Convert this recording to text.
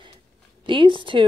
These two